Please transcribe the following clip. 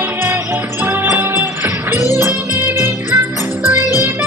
रहे थे। बिल्ली ने देखा, बोली।